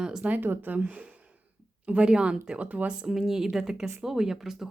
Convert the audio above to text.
Знаєте, от варіанти. От у вас мені йде таке слово, я просто.